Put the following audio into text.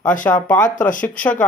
अशा पात्र शिक्षकांना.